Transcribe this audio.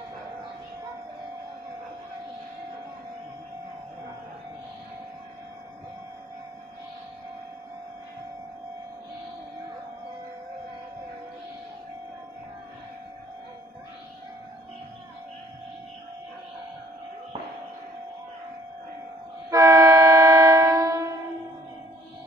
(no speech)